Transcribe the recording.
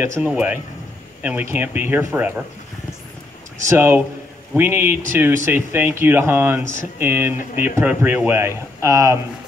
Gets in the way, and we can't be here forever. So we need to say thank you to Hans in the appropriate way.